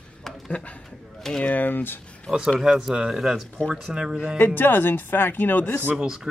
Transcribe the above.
And also, it has ports and everything. It does. In fact, you know, this swivel screw.